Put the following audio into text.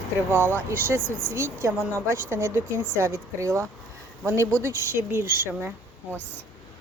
Відкривала. І ще суцвіття вона, бачите, не до кінця відкрила. Вони будуть ще більшими. Ось.